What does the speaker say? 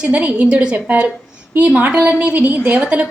ఇంద్రుడు చెప్పారు. ఈ మాటలన్నీ విని దేవతలు.